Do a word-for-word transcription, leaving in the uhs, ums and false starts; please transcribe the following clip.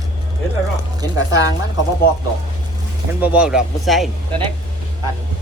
เห็นแล้วเนาะ เห็นกระสร้างมันเขาบ่บอกดอก มันบ่บอกดอกผู้ชาย แต่แน็ก อัน